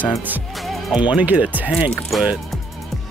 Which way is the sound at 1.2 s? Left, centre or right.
Right.